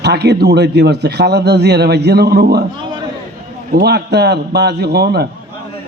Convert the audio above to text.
তাকে দৌড়াইতে পারছে। খালেদা জিয়ারে পাইছে না? ও আক্তার বাজি হও না।